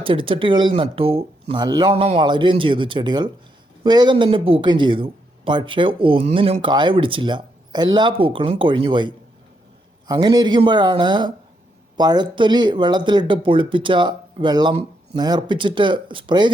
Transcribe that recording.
ചെടിച്ചട്ടികളിൽ നട്ടു. നല്ലോണം വളരുകയും ചെയ്തു. ചെടികൾ വേഗം തന്നെ പൂക്കുകയും ചെയ്തു. പക്ഷേ ഒന്നിനും കായ പിടിച്ചില്ല. എല്ലാ പൂക്കളും കൊഴിഞ്ഞുപോയി. അങ്ങനെ ഇരിക്കുമ്പോഴാണ് പഴത്തൊലി വെള്ളത്തിലിട്ട് പുളിപ്പിച്ച വെള്ളം നേർപ്പിച്ചിട്ട് സ്പ്രേ.